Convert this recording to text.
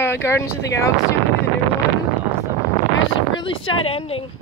Guardians of the Galaxy movie, the new one. It was awesome. It was a really sad ending.